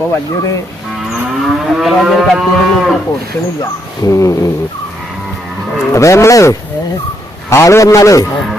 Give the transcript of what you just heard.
അത്ര വലിയൊരു കട്ടിയൊന്നും കൊടുക്കണില്ല. അപ്പൊ നമ്മളെ ആള് വന്നാലേ.